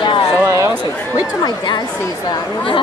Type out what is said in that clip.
Somebody else. Wait till my dad sees that.